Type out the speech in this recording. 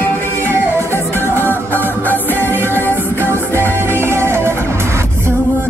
Yeah, let's go, oh, oh, oh, steady, let's go steady, yeah.